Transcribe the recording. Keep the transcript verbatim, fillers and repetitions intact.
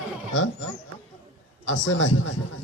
हा? असं नाही.